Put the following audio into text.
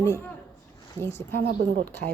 นี่หญิงสิพามาเบิ่งรถขาย